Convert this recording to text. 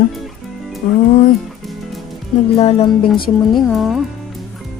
Uy, naglalambing si Muning, oh.